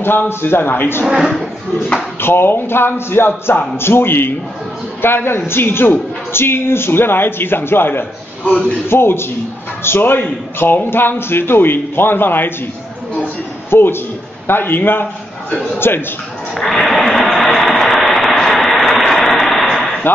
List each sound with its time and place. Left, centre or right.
0.0 s a man's voice: left
1.0 s speech: centre
2.2 s a man's voice: left
13.7 s a man's voice: left
16.5 s a sound: centre